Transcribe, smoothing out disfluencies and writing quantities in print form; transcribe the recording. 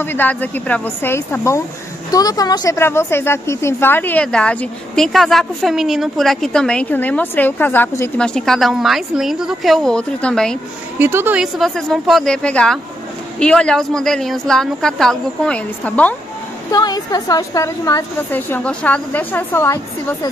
Novidades aqui pra vocês, tá bom? Tudo que eu mostrei pra vocês aqui tem variedade. Tem casaco feminino por aqui também, que eu nem mostrei o casaco, gente, mas tem cada um mais lindo do que o outro também. E tudo isso vocês vão poder pegar e olhar os modelinhos lá no catálogo com eles, tá bom? Então é isso, pessoal. Espero demais que vocês tenham gostado. Deixa seu like se você